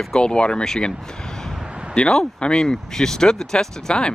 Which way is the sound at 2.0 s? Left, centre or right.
Left.